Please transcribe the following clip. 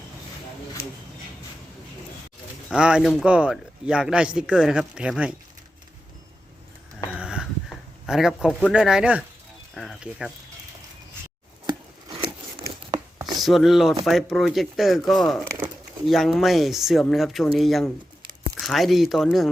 ไอ้หนุ่มก็อยากได้สติกเกอร์นะครับ แถมให้ นะครับขอบคุณด้วยนายเนอะ โอเคครับ ส่วนหลอดไฟโปรเจคเตอร์ก็ยังไม่เสื่อมนะครับ ช่วงนี้ยังขายดีต่อเนื่อง